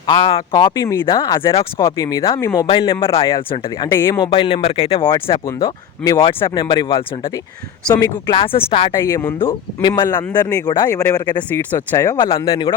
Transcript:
ఆ కాపీ మీద, ఆ జెరాక్స్ కాపీ మీద మీ మొబైల్ నెంబర్ రాయాల్సి ఉంటుంది. అంటే ఏ మొబైల్ నెంబర్కి అయితే వాట్సాప్ ఉందో మీ వాట్సాప్ నెంబర్ ఇవ్వాల్సి ఉంటుంది. సో మీకు క్లాసెస్ స్టార్ట్ అయ్యే ముందు మిమ్మల్ని అందరినీ కూడా, ఎవరెవరికైతే సీట్స్ వచ్చాయో వాళ్ళందరినీ కూడా.